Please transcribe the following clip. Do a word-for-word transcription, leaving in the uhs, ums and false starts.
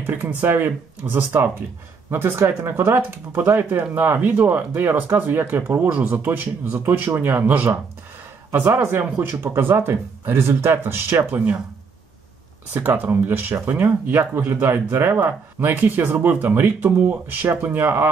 Прикінцеві заставки. Натискайте на квадратик і попадаєте на відео, де я розказую, як я проводжу заточування ножа. А зараз я вам хочу показати результат щеплення секатором для щеплення, як виглядають дерева, на яких я зробив там рік тому щеплення, а